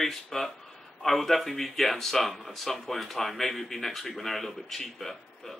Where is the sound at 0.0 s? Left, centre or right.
Centre.